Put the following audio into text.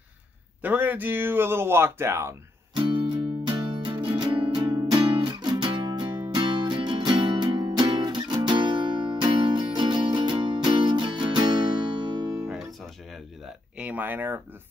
Then we're going to do a little walk down. All right, so I'll show you how to do that. A minor, the